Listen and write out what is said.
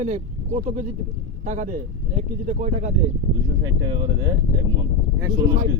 কত কেজি টাকা দেয়? মানে এক কেজিতে কয় টাকা দেয়? 260 টাকা করে দেয় এক মন। 40 কেজি।